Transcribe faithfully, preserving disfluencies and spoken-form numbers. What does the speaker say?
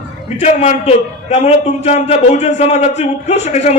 विचार मांडतो. त्यामुळे तुमच्या आमच्या बहुजन समाजाचे उत्कर्ष कशामध्ये?